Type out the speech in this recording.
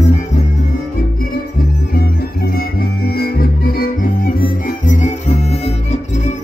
(no speech)